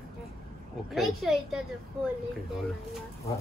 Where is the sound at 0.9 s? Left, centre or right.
Centre.